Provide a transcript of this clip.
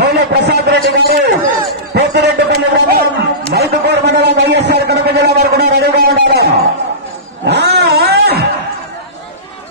ప్రసాద్ రెడ్డి గారు, పోతిరెడ్డిపల్లి గ్రామం, మైదుకూరు మండలం, వైఎస్ఆర్ కడప జిల్లా వారు కూడా రెడీగా ఉండాలి.